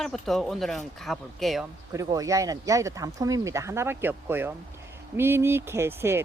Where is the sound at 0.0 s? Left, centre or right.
Centre.